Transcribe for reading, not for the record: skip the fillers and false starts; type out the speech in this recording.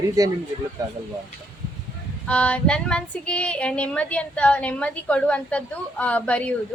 ಬರೀದೇ ನಿಮ್ಗೆ ಇರ್ಲಿಕ್ಕಾಗಲ್ವಾ ಅಂತ? ನನ್ನ ಮನಸ್ಸಿಗೆ ನೆಮ್ಮದಿ ಕೊಡುವಂಥದ್ದು ಬರೆಯುವುದು.